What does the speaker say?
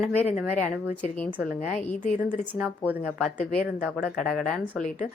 பேர் இந்த மாதிரி அனுபவிச்சிருக்கீங்கன்னு சொல்லுங்கள். இது இருந்துருச்சுன்னா போதுங்க, 10 பேர் இருந்தால் கூட கடகடான்னு சொல்லிட்டு.